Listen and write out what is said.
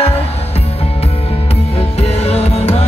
El cielo no.